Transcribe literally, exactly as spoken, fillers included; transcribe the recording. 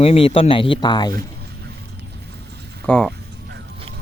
ไม่มีต้นไหนที่ตาย ก็